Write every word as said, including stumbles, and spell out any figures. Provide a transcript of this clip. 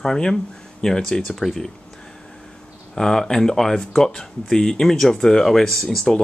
Chromium. You know, it's, it's a preview. Uh, and I've got the image of the O S installed.